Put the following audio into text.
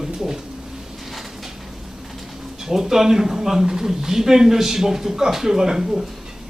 저 단위는 그만두고 200 몇십억도 깎여가지고.